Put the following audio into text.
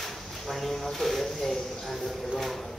วันนี้มาฝึกเล่นเพลง Unstoppable ครับ